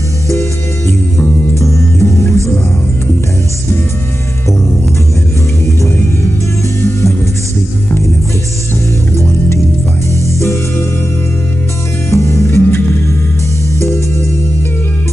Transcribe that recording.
You, smile, come dance me all the melancholy way. I wake sleep in a fist of your wanting vice.